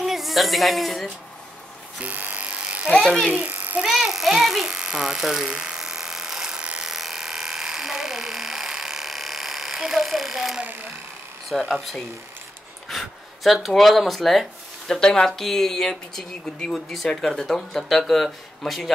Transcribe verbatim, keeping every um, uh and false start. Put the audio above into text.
Sir दिखाएं पीछे से। हाँ, चल रही है। हाँ चल रही है। सर अब सही है। सर थोड़ा सा मसला है, जब तक मैं आपकी ये पीछे की गुद्दी गुद्दी सेट कर देता हूँ तब तक मशीन।